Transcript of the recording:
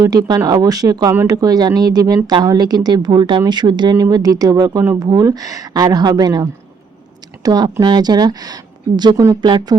ত্রুটি পান অবশ্যই কমেন্ট করে জানিয়ে দিবেন, তাহলে কিন্তু এই ভুলটা আমি শুধরে নিব, দ্বিতীয়বার কোনো ভুল আর হবে না। তো আপনারা যারা যে কোনো প্ল্যাটফর্ম।